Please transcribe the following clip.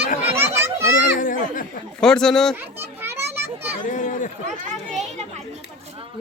फोड सोनू.